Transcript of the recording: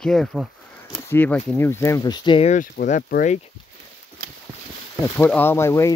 Careful. See if I can use them for stairs. Will that break? I put all my weight